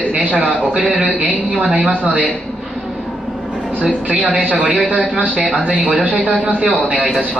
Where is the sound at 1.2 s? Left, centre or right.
Right.